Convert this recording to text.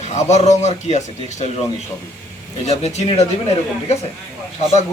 আবার রং আর কি আছে, টেক্সটাইল রঙই সবই। এই যে আপনি চিনিটা দিবেন এরকম, ঠিক আছে, সাদা।